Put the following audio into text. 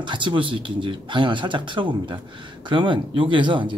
같이 볼 수 있게 이제 방향을 살짝 틀어봅니다. 그러면 여기에서 이제